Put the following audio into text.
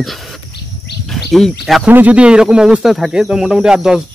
এই এখনই যদি এইরকম অবস্থা থাকে তো মোটামুটি আর 10